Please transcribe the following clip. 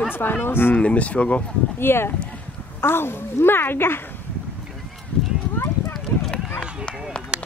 Finals. They missed field goal? Yeah. Oh my God.